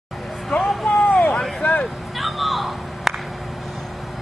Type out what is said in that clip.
Stonewall! Stonewall!